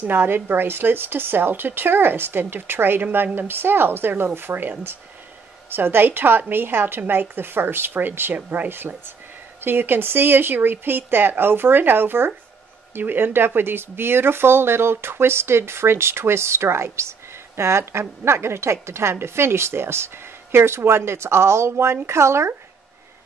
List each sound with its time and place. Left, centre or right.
0.0 s a woman's voice: right